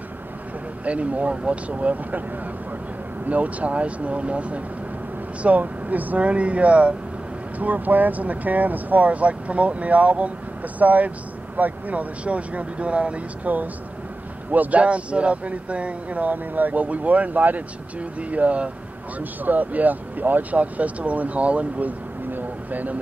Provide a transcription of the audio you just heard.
Anymore whatsoever. Yeah, fuck yeah. No ties, no nothing. So, is there any tour plans in the can as far as like promoting the album besides like, you know, the shows you're going to be doing out on the East Coast? Has Well, that's John set up anything? You know, I mean, like. Well, we were invited to do the some stuff, yeah, the Aardschok Festival in Holland with, you know, Venom.